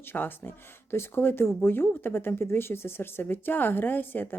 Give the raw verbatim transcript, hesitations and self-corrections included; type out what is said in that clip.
Тобто, коли ти в бою, у тебе там підвищується серцебиття, агресія, там.